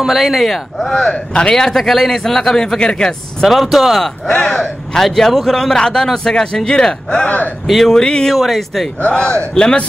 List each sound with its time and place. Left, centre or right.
0.0 s a man's voice: centre
3.4 s speech: centre
4.3 s speech: left
4.6 s a man's voice: centre
7.6 s speech: centre
7.9 s a man's voice: centre
8.4 s speech: centre
9.6 s a man's voice: centre